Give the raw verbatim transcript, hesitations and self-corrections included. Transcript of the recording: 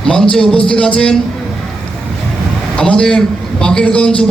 মঞ্চে উপস্থিত আছেন আমাদের বাকেরগঞ্জ।